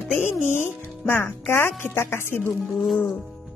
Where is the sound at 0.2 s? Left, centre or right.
Left.